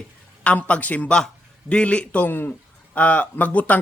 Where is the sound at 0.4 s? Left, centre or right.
Centre.